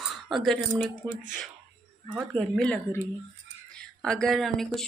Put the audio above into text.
अगर हमने कुछ, बहुत गर्मी लग रही है, अगर हमने कुछ।